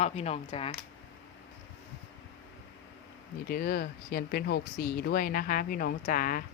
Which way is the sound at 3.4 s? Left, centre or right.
Left.